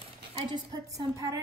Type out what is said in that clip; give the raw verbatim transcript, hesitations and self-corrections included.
I just put some powder.